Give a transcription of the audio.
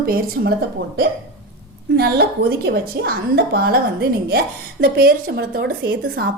பேரிச்சம்பழத்தை போட்டு நல்லா கொதிக்க வச்சு அந்த பாலை வந்து நீங்கள் இந்த பேரிச்சம்பழத்தோடு சேர்த்து.